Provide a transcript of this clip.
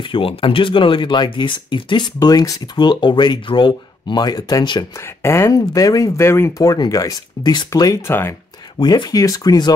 If you want. I'm just gonna leave it like this. If this blinks, it will already draw my attention. And very, very important, guys, display time. We have here screen is